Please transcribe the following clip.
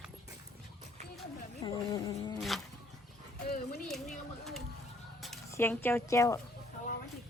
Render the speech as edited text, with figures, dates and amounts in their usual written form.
เออ มื้อนี้ มื้อนี้ก็มื้ออื่น ສຽງແຈ້ວໆ.